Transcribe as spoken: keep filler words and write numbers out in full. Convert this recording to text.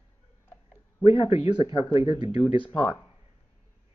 We have to use a calculator to do this part.